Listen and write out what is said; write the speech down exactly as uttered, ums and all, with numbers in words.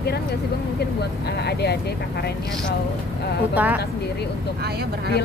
Pikiran nggak sih Bang mungkin buat uh, adik-adik kakak Reni atau uh, Uta. Bang Uta sendiri untuk Ayah berharap.